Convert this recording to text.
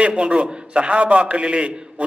போன்று சஹாபாக்களிலே.